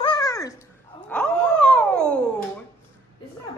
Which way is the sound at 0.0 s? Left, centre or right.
Centre.